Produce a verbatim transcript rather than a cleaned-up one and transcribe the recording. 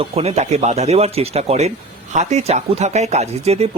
ততক্ষণে তাকে বাধা দেওয়ার চেষ্টা করেন। হাতে চাকু থাকায় কাজে যেতে।